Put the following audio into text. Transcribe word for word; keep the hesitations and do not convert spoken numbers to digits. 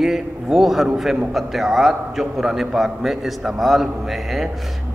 ये वो हरूफ मुक़त्तआत जो कुरान पाक में इस्तेमाल हुए हैं।